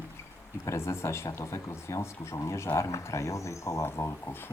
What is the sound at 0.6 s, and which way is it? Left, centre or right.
Speech, left.